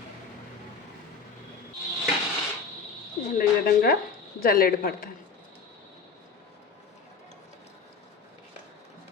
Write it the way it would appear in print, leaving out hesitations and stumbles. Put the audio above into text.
ఈ విధంగా జల్లెడ పడతాను.